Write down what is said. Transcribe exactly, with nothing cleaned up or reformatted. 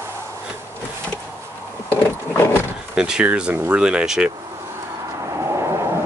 Interior's in really nice shape.